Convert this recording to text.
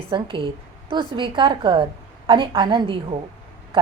संकेत तू स्वीकार कर आणि आनंदी हो.